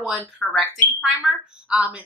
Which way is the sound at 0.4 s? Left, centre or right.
Centre.